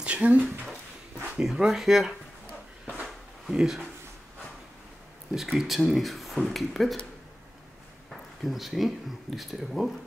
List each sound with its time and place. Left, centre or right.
0.0 s speech: right
1.4 s speech: centre
3.4 s speech: centre
5.3 s speech: centre
8.1 s speech: centre